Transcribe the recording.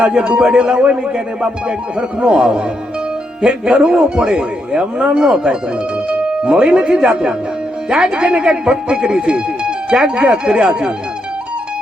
જે ડુબાડેલા હોય ને કે બાપુ ક્યાંક હરખ ન આવે, એ કરવું પડે, એમ ના ન થાય. તમને મળી નથી જાતું. ક્યાંક છે ને ક્યાંક ભક્તિ કરી છે, ક્યાંક ક્યાંક કર્યા છે.